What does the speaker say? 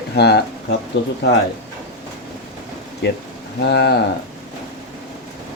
5ครับ ตัวสุดท้าย 75